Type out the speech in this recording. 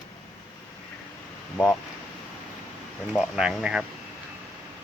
เบาะ เป็นเบาะหนังนะครับ